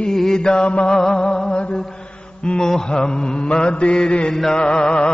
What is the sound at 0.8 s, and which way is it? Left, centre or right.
Music, centre.